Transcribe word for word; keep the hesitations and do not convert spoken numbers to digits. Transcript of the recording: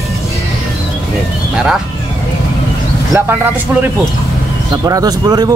Ini merah. delapan ratus sepuluh ribu. delapan ratus sepuluh ribu.